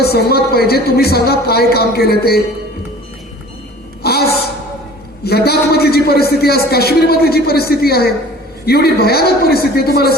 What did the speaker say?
संवाद पाहिजे. तुम्ही सांगा काय काम केलं ते. आज लडाखमधली जी परिस्थिती, आज काश्मीरमधली जी परिस्थिती आहे, एवढी भयानक परिस्थिती आहे. तुम्हाला.